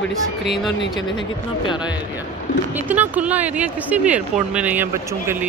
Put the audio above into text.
बड़ी स्क्रीन और नीचे देखें कितना प्यारा एरिया, इतना खुला एरिया किसी भी एयरपोर्ट में नहीं है बच्चों के लिए।